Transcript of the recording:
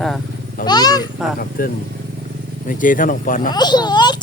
เราดีนะครับซึ่ง ไม่เจทั้งน้องปอนเนาะ